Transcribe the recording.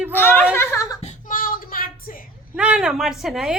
মা আমাকে মারছে। না না মারছে না।